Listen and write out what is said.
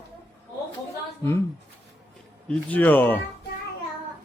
응? 이지야.